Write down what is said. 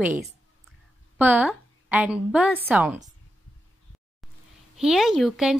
Ways, P and B sounds. Here you can